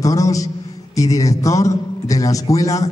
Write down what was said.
Toros y director de la Escuela.